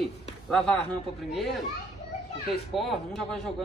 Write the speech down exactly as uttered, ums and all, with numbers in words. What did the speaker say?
Lavar a rampa primeiro, porque escorre, um já vai jogando.